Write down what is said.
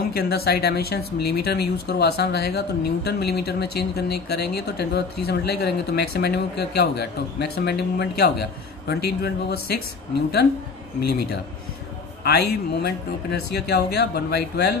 के अंदर सारी डायमेंशंस मिलीमीटर में यूज करो, आसान रहेगा। तो न्यूटन मिलीमीटर में चेंज करेंगे तो 10 to 3 से मल्टीप्लाई करेंगे तो मैक्सिमम बेंडिंग क्या हो गया, तो maximum bending moment क्या हो गया 20 into 10 power 6 newton millimetre। I moment of inertia क्या हो गया 1/12।